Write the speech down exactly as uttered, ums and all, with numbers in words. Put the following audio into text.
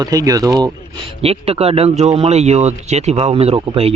થઈ ગયો તો એક ટકા ડંખ જોવા મળી ગયો, જેથી ભાવ મિત્રો કપાઈ ગયો.